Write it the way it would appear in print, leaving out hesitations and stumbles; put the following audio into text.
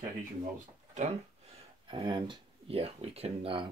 Cohesion roll's done, and yeah, we can